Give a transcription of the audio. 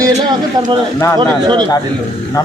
না না।